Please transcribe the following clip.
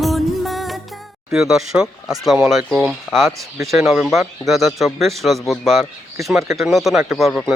প্রিয় দর্শক, আসসালামু আলাইকুম। আজ 20 নভেম্বর 2024 রোজ বুধবার কৃষি মার্কেটের নতুন একটি পর্ব আপনাদের।